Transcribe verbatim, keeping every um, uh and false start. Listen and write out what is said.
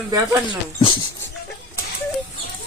ব্যাপার না।